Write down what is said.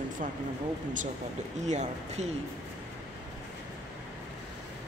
Fatima opens up at the ERP.